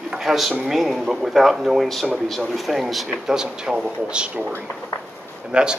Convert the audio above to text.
It has some meaning, but without knowing some of these other things, it doesn't tell the whole story. And that's